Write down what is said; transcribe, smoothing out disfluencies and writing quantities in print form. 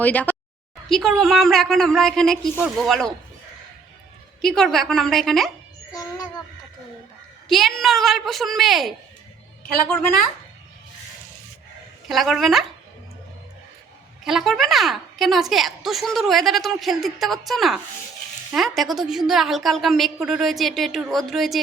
ওই দেখো, কি করবো মা আমরা এখন? আমরা এখানে কি করব বলো? কি করবো এখন আমরা এখানে? কেন্নর গল্প শুনবে? খেলা করবে না? খেলা করবে না? খেলা করবে না কেন? আজকে এত সুন্দর ওয়েদারে তোমার খেলতে ইচ্ছা করছে না? হ্যাঁ, দেখো তো কি সুন্দর হালকা হালকা মেঘ করে রয়েছে, একটু একটু রোদ রয়েছে।